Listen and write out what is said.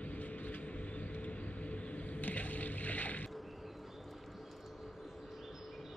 (no speech)